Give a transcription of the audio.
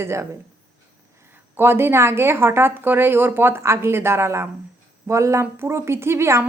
যাবে। কদিন আগে হঠাৎ করেই ওর পথ আগলে দাঁড়ালাম। বললাম, পুরো পৃথিবী।